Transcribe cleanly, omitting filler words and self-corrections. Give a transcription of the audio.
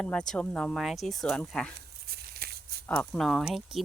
มาชมหน่อไม้ที่สวนค่ะ ออกหน่อให้กิน